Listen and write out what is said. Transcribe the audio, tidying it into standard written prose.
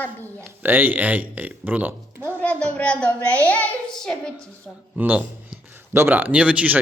Zabiję. Ej, ej, ej, Bruno. Dobra, dobra, dobra, ja już się wyciszam. No. Dobra, nie wyciszaj.